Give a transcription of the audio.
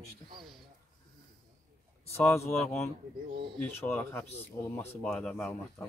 Sadəcə olaraq onun ilk olaraq həbs olunması barədə məlumatlar.